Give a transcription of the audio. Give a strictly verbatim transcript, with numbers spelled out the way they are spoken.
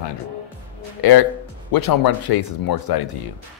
hundred. Eric, which home run chase is more exciting to you?